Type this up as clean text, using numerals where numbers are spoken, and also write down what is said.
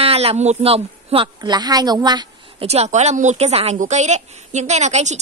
Là một ngồng hoặc là hai ngồng hoa. Được chưa? Có là một cái giả hành của cây đấy. Những cây nào các anh chị.